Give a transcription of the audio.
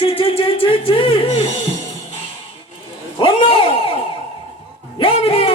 చి, చి, చి, చి. అన్నా, ఏమి నీ?